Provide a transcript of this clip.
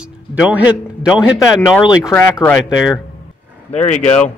Don't hit that gnarly crack right there. There you go.